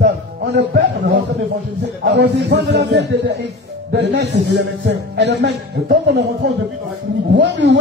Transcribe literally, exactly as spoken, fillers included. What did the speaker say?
On the bed On est en train d'évangéliser les I was evangelizing the, the, the nurses et les médecins. And the men. Et quand on est rentré au début dans la clinique, When we